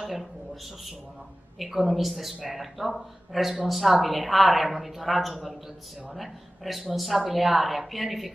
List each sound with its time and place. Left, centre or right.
1.6 s a woman's voice: centre